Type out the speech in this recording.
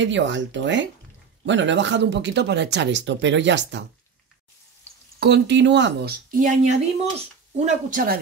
Medio alto, ¿eh? Bueno, lo he bajado un poquito para echar esto, pero ya está. Continuamos y añadimos una cucharadita.